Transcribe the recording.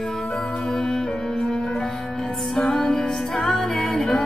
The sun is down and